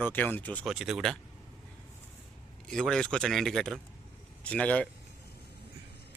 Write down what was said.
Okay ఉంది, చూసుకోవచ్చు. ఇది కూడా వేసుకోవచ్చు అండి. ఇండికేటర్ చిన్నగా.